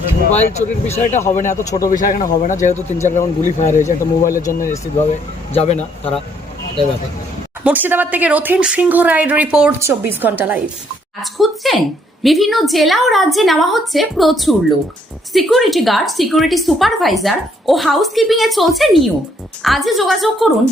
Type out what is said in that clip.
Mobile চুরির বিষয়টা হবে না, এত ছোট বিষয় এখানে হবে না, যেহেতু 3-4 রাউন্ড গুলি ফায়ার হয়েছে, একটা মোবাইলের জন্য নিশ্চিতভাবে যাবে না তারা, এটাই ব্যাপার। মুর্শিদাবাদ থেকে রথিন সিংহ রায়ের রিপোর্ট, 24 ঘন্টা লাইভ। কাজ খুঁজছেন? বিভিন্ন জেলা ও রাজ্যে নেওয়া হচ্ছে প্রচুর লোক। Security guard, security supervisor ও হাউসকিপিং এ চলছে নিয়োগ। আজই যোগাযোগ করুন।